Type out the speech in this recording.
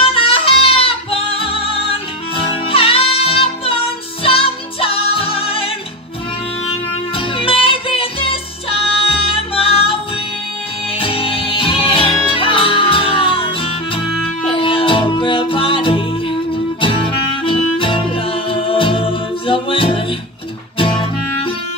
Happen, happen sometime. Maybe this time I win. 'Cause everybody loves a winner.